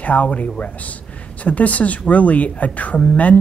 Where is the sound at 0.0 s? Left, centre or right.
Left.